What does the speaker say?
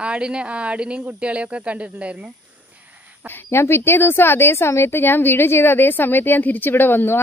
ആടിനെയും കുട്ടികളെയൊക്കെ കണ്ടിട്ടുണ്ടായിരുന്നു. ഞാൻ പിറ്റേ ദിവസം അതേ സമയത്ത്, ഞാൻ വീഡിയോ ചെയ്ത അതേ സമയത്ത് ഞാൻ തിരിച്ചിവിടെ വന്നു.